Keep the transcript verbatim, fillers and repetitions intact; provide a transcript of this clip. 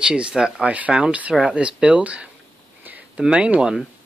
That I found throughout this build. The main one